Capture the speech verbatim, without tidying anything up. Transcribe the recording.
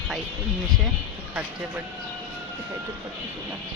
খাই নিচে খাচ্ছে, বাট দেখাইতে পারতেছি না।